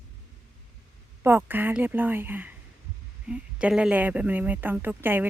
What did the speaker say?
ปอกขาเรียบร้อยค่ะ จะแหล่ๆ แบบนี้ไม่ต้องตกใจ